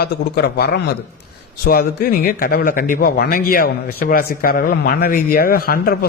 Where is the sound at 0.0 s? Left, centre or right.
Left.